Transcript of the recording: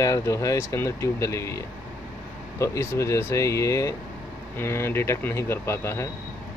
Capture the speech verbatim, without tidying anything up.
जो है इसके अंदर ट्यूब डली हुई है, तो इस वजह से ये डिटेक्ट नहीं कर पाता है।